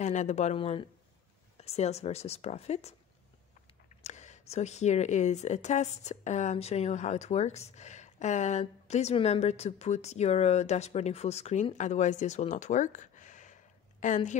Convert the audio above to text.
And at the bottom one, sales versus profit. So here is a test. I'm showing you how it works. Please remember to put your dashboard in full screen, otherwise this will not work. And here